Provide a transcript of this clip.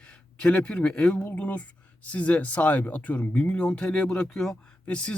Kelepir bir ev buldunuz. Size sahibi atıyorum 1 milyon TL bırakıyor ve siz